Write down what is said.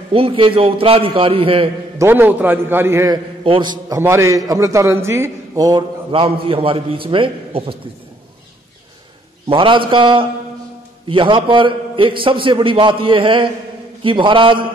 उनके जो उत्तराधिकारी हैं, दोनों उत्तराधिकारी हैं, और हमारे अमृतानंद जी और राम जी हमारे बीच में उपस्थित हैं। महाराज का यहाँ पर एक सबसे बड़ी बात यह है कि महाराज